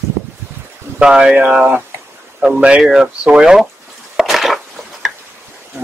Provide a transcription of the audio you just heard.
by a layer of soil.